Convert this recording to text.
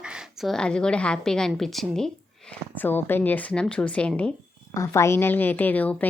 So అది కూడా హ్యాపీగా అనిపించింది. సో ఓపెన్ చేస్తున్నాం, చూసేయండి. ఫైనల్గా అయితే ఇది ఓపెన్.